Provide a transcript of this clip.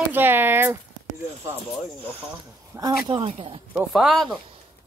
There. You didn't find boy, you can go find them. I don't feel like it. Go find them.